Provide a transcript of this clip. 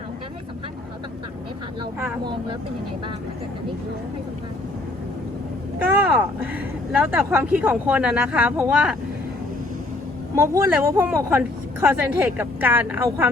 การให้สัมภาษณ์ของเขาต่างๆเนี่ยค่ะ เรา ค่ะ มองแล้วเป็นยังไงบ้างคะจากการที่เขาให้สัมภาษณ์ ก็ แล้วแต่ความคิดของคนนะคะ เพราะว่า โมพูดเลยว่าพวกโม concentrate กับการเอาความ